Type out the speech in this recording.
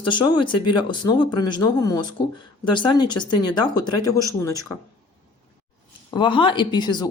Розташовується біля основи проміжного мозку в дорсальній частині даху третього шлуночка. Вага епіфізу.